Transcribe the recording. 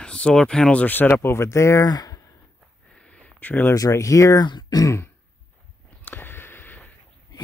Solar panels are set up over there. Trailer's right here.